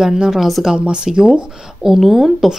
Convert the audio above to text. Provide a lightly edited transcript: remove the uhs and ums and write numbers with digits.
Razı qalması yox, onun.